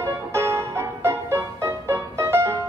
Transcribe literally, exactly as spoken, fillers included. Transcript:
(no speech)